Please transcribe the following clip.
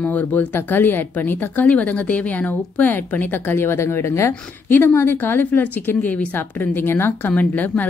ஒரு போல் தக்காளி ஆட் பண்ணி தக்காளி வதங்க தேவையான உப்பு ஆட் பண்ணி தக்காளியை வதங்க விடுங்க. இதை மாதிரி cauliflower chicken gravy சாப்பிட்ருந்தீங்கன்னா கமெண்ட்ல.